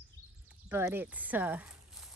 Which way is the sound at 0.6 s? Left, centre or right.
Centre.